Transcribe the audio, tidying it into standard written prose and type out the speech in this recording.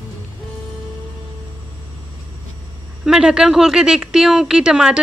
मैं ढक्कन खोल के देखती हूँ कि टमाटर।